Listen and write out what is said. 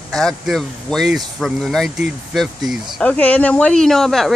Active waste from the 1950s. Okay, and then what do you know about